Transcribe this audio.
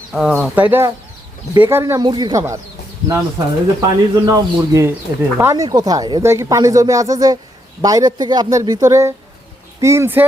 তাই এটা বেকারি না মুরগির খামার? না না স্যার, এই যে পানির জন্য মুরগি এটা। পানি কোথায়? এটা কি পানি জমে আছে যে বাইরের থেকে আপনার ভিতরে 3 সেট?